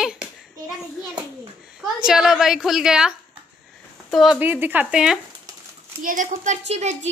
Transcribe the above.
तेरा नहीं है, नहीं है। चलो भाई खुल गया, तो अभी दिखाते हैं। ये देखो पर्ची भेजी।